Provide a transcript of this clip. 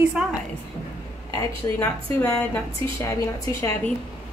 Size. Actually, not too bad, not too shabby, not too shabby.